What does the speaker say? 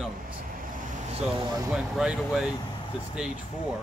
Nodes. So I went right away to stage 4.